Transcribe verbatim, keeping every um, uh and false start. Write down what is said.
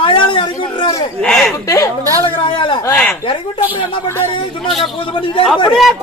ஆயால இறக்கி விட்டுறாரு. இறக்கி விட்டு? அந்த மேல இருக்கிற ஆயால இறக்கி விட்டு அப்புறம் என்ன பண்றாரு? சும்மா பூஜை பண்ணிட்டே இருப்பாரு. அப்படியே.